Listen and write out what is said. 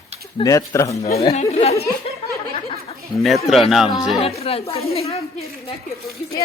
નેત્રંગ હવે નેત્ર નામ છે.